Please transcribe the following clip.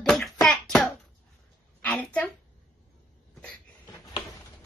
Big fat toe. Add some.